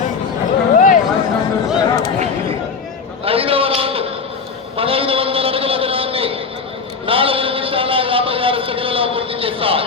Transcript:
ఐదవ రౌండ్ 1500 అడుగుల దూరాన్ని 4 నిమిషాల 56 సెకండ్లలో పూర్తి చేశారు.